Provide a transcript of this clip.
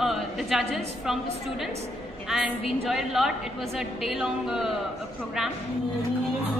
The judges from the students, and we enjoyed a lot. It was a day-long program.